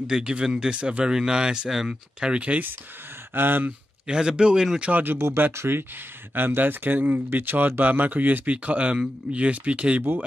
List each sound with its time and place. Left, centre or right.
0.0 s speech: centre
3.3 s speech: right
4.1 s speech: centre
4.9 s speech: right
5.2 s speech: right